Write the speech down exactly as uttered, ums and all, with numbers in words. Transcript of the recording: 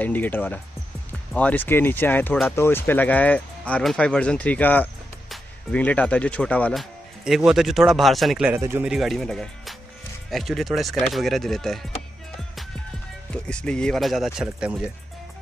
Indicator वाला। और इसके नीचे आए थोड़ा तो इस पर लगा है R one five version three का विंगलेट आता है जो छोटा वाला। एक वो होता है जो थोड़ा बाहर सा निकला रहता है, जो मेरी गाड़ी में लगा है। एक्चुअली थोड़ा स्क्रैच वगैरह दे देता है, तो इसलिए ये वाला ज़्यादा अच्छा लगता है मुझे।